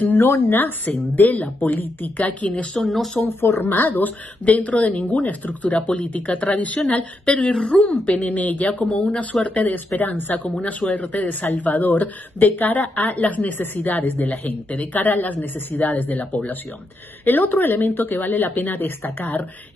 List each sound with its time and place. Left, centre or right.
0.2 s speech: left
0.8 s a woman's voice: left
2.7 s speech: centre
3.3 s speech: left
3.7 s a woman's voice: left
9.0 s a woman's voice: left
9.9 s a woman's voice: left
14.7 s a woman's voice: left